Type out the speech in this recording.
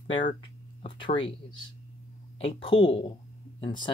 Bare of trees, a pool in